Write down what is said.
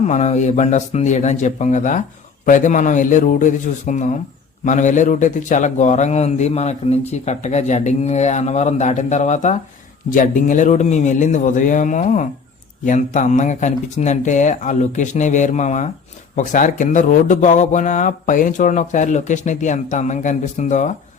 మనం ఏ బండి వస్తుంది ఏడని చెప్పాం కదా. ఇప్పుడైతే మనం వెళ్ళే రూట్ అయితే చూసుకుందాం. మనం వెళ్ళే రూట్ అయితే చాలా ఘోరంగా ఉంది. మన ఇక్కడి నుంచి కరెక్ట్గా జడ్డింగ్ అన్నవరం దాటిన తర్వాత జడ్డింగ్ వెళ్ళే రూట్ మేము వెళ్ళింది ఉదయమేమో ఎంత అందంగా కనిపించిందంటే ఆ లొకేషనే వేరు మామ. ఒకసారి కింద రోడ్డు బాగోపోయినా పైన చూడండి ఒకసారి లొకేషన్ అయితే ఎంత అందంగా కనిపిస్తుందో.